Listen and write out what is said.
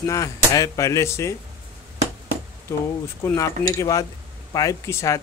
है पहले से, तो उसको नापने के बाद पाइप की सहायता।